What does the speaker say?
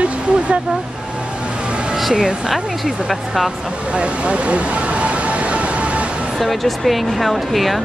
Beautiful as ever. She is. I think she's the best castle. I do. So we're just being held here.